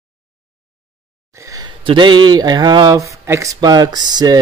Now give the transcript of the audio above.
Today I have Xbox.